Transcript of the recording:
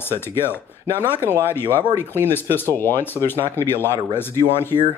Set to go. Now, I'm not going to lie to you, I've already cleaned this pistol once, so there's not going to be a lot of residue on here.